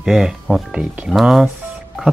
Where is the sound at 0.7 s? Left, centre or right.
Centre.